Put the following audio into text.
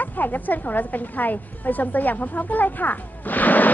แขกรับเชิญของเราจะเป็นใคร ไปชมตัวอย่างพร้อมๆกันเลยค่ะ